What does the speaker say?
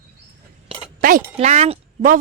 ไปล้างบ่